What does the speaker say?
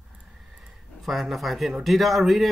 File နှစ် file ဖြစ်နေတော့ data array ထဲ။